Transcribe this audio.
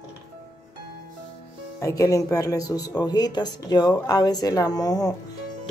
Hay que limpiarle sus hojitas. Yo a veces la mojo.